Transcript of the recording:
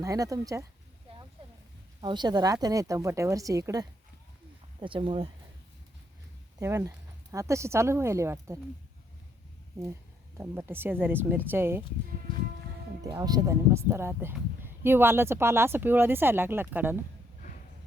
आहे ना तुमच्या औषधं राहते नाही तंबाट्यावरची इकडं, त्याच्यामुळं तेव्हा ना आताशी चालू व्हायला वाटतं. हे तंबाटे शेजारीच मिरच्या आहे आणि ते औषधाने मस्त राहते. हे वालाचं पाला असं पिवळा दिसायला लागला कडा ना.